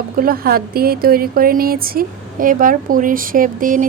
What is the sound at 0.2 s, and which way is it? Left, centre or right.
Speech, right.